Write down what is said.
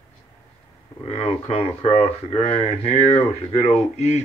We're going to come across the grain here with a good old E.